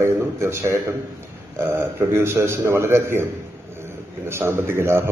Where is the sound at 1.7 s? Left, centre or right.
Right.